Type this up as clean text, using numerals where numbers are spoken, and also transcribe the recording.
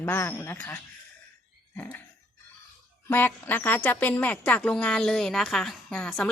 บ้างนะคะ แม็กนะคะจะเป็นแม็กจากโรงงานเลยนะคะสำ